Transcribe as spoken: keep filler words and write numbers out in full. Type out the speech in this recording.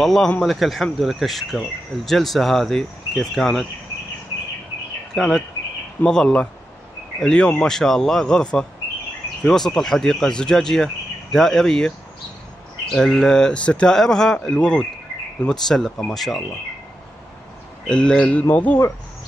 اللهم لك الحمد ولك الشكر. الجلسة هذه كيف كانت؟ كانت مظلة. اليوم ما شاء الله غرفة في وسط الحديقة زجاجية دائرية، ستائرها الورود المتسلقة ما شاء الله. الموضوع.